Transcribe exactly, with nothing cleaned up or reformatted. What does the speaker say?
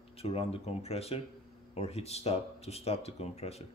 to run the compressor or hit stop to stop the compressor.